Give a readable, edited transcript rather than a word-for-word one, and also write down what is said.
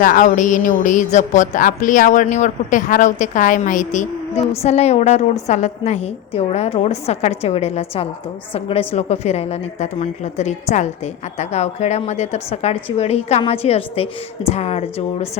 आवडी निवडी जपत आपली आवड निवड कुठे हरवते काय माहिती. दिवसाला एवढा रोड चालत नाही तेवढा रोड सकाळच्या वेळेला चालतो. सगळेच लोक फिरायला निघतात म्हटलं तरी चालते. आता गावखेड्यामध्ये तर सकाळची वेळ ही कामाची असते. झाड झूड.